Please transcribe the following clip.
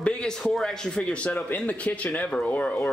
Biggest horror action figure setup in the kitchen ever, or